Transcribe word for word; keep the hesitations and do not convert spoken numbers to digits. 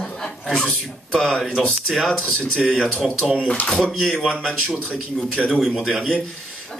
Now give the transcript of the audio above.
Que je ne suis pas allé dans ce théâtre. C'était il y a trente ans mon premier one-man show trekking au piano et mon dernier.